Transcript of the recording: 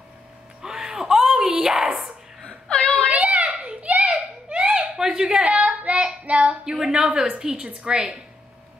Oh, yes! I don't want it. Yes! Yes! What did you get? No, no. You would know if it was peach. It's great.